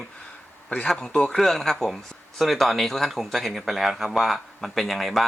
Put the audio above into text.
ประสิทธิภาพของตัวเครื่องนะครับผม ซึ่งในตอนนี้ทุกท่านคงจะเห็นกันไปแล้วนะครับว่ามันเป็นยังไงบ้าง